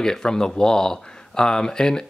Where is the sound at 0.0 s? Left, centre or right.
Centre.